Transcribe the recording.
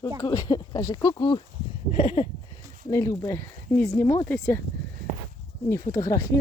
Ку-ку. Каже, ку-ку. Не любить ні зніматися, ні фотографувати.